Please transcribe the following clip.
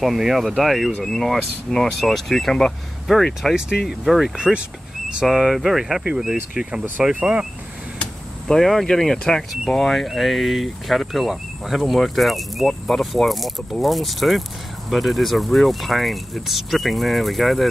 One the other day, it was a nice, nice sized cucumber. Very tasty, very crisp. So very happy with these cucumbers so far. They are getting attacked by a caterpillar. I haven't worked out what butterfly or moth it belongs to, but it is a real pain. It's stripping, there we go.